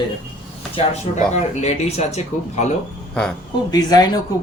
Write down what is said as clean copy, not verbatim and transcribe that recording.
400 টাকার লেডিস আছে, খুব ভালো। হ্যাঁ। খুব ডিজাইনও খুব।